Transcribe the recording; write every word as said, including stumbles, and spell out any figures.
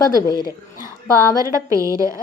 പേര്. അപ്പോൾ അവരുടെ പേര്.